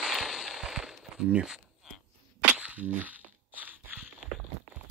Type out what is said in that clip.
No. No.